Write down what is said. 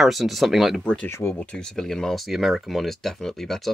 Comparison to something like the British World War II civilian mask, the American one is definitely better.